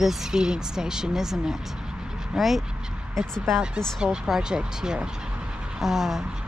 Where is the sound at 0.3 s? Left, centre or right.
Centre.